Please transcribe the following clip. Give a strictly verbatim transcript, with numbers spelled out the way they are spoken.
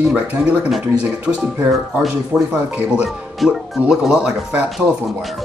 Rectangular connector using a twisted pair R J forty-five cable that look, will look a lot like a fat telephone wire.